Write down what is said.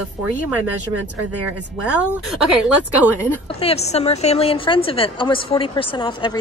For you, my measurements are there as well. Okay, let's go in. They have summer family and friends event, almost 40% off everything.